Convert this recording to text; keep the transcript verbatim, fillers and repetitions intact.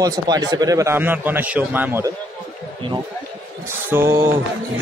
Also participated, but I'm not gonna show my model, you know. So.